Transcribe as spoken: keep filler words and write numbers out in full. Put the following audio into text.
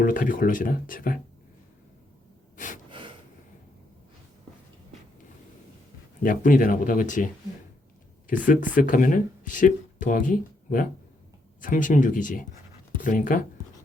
이걸로 답이 걸러지나? 제발. 약분이 되나 보다, 그치? 이렇게 쓱쓱 하면은 십 더하기 뭐야? 삼십육이지. 그러니까.